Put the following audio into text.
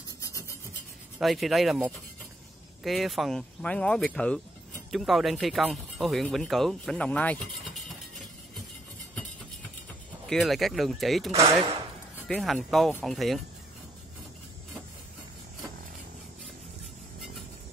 Đây thì đây là một cái phần mái ngói biệt thự chúng tôi đang thi công ở huyện Vĩnh Cửu, tỉnh Đồng Nai. Kia là các đường chỉ chúng tôi để tiến hành tô hoàn thiện.